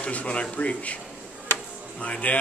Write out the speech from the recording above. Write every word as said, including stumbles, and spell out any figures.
What I preach. My dad.